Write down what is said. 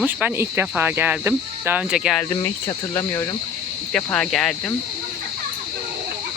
Ben ilk defa geldim. Daha önce geldim mi hiç hatırlamıyorum. İlk defa geldim.